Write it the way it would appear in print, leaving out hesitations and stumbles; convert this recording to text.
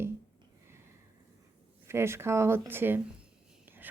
Fresh খাওয়া হচ্ছে।